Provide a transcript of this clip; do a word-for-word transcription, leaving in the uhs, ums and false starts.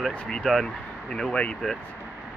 It to be done in a way that